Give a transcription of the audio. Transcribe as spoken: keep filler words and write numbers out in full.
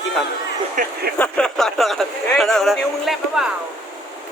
ที่ทำ เฮ้ยนิ้วมึงแลบหรือเปล่า